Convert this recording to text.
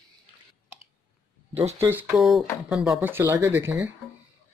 दोस्तों इसको अपन वापस चला के देखेंगे।